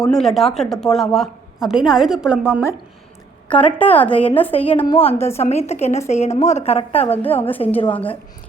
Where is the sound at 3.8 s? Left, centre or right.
Centre.